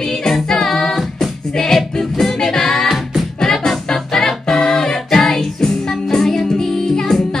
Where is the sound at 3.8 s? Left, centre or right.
Centre.